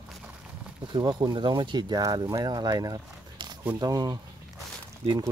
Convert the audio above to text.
ก็คือว่าคุณจะต้องไม่ฉีดยาหรือไม่ต้องอะไรนะครับ คุณต้อง ดินคุณ